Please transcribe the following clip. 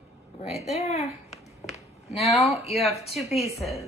Right there. Now you have two pieces.